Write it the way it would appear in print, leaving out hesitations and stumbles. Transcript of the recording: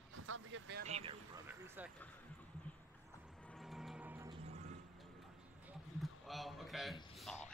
Time to get banned on Hey there, brother. 3 seconds. Wow, okay. All